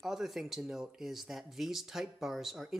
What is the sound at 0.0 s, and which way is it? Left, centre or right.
Speech, centre.